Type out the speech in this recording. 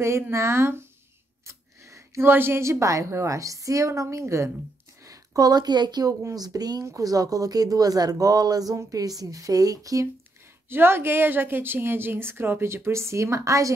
Em lojinha de bairro, eu acho, se eu não me engano. Coloquei aqui alguns brincos, ó, coloquei duas argolas, um piercing fake. Joguei a jaquetinha jeans cropped por cima. Ai, gente,